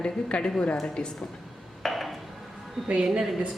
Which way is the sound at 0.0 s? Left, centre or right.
Left.